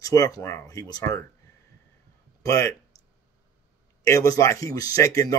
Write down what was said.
12th round, he was hurt. But it was like he was shaking